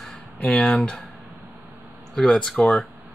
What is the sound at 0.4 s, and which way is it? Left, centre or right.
Speech, left.